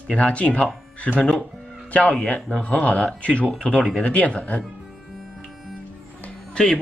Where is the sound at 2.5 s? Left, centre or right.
Left.